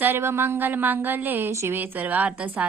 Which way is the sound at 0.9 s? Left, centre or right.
Right.